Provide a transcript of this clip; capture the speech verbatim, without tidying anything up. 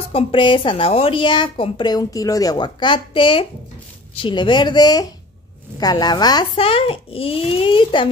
Compré zanahoria, compré un kilo de aguacate, chile verde, calabaza y también.